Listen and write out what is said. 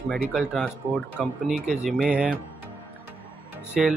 Medical transport company के ज़िम्मे है। Cell.